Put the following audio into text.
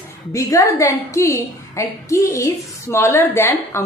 Bigger than key and key is smaller than.